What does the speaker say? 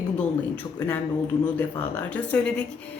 Bu dolunayın çok önemli olduğunu defalarca söyledik.